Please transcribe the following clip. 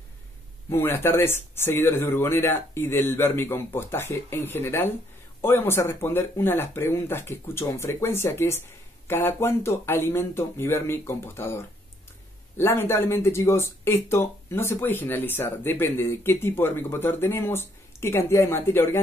Muy buenas tardes, seguidores de Urbonera y del vermicompostaje en general. Hoy vamos a responder una de las preguntas que escucho con frecuencia, que es: ¿cada cuánto alimento mi vermicompostador? Lamentablemente, chicos, esto no se puede generalizar. Depende de qué tipo de vermicompostador tenemos, qué cantidad de materia orgánica.